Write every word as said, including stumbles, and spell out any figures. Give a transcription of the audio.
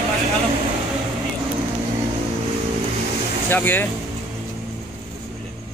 Siap ya.